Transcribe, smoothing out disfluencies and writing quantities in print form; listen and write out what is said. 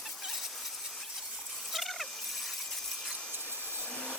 (no speech)